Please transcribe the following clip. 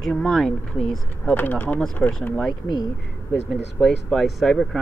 You mind, please, helping a homeless person like me who has been displaced by cybercrime?